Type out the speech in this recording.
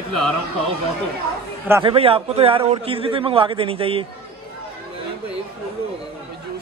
ला रहा हूँ, खाओ खाओ। राफे भाई, आपको तो यार और चीज़ भी कोई मंगवा के देनी चाहिए। मैं भाई फुल हो गया।